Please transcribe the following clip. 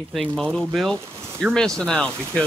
Anything Motobilt, you're missing out, because